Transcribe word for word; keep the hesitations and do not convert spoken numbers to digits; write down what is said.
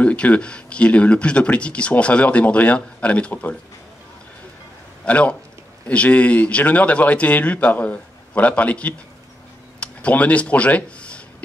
Que, qu'il y ait le, le plus de politiques qui soient en faveur des Mandréens à la métropole. Alors, j'ai, j'ai l'honneur d'avoir été élu par, euh, voilà, par l'équipe pour mener ce projet.